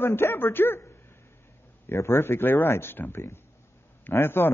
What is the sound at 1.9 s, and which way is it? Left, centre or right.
A man's voice, left.